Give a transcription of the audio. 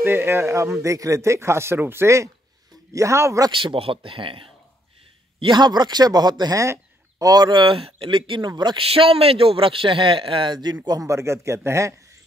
हम देख रहे थे खास रूप से यहाँ वृक्ष बहुत हैं, यहाँ वृक्ष बहुत हैं और लेकिन वृक्षों में जो वृक्ष हैं जिनको हम बरगद कहते हैं,